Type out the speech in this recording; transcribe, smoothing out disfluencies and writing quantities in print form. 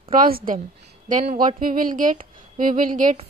Cross them. Then what we will get? We will get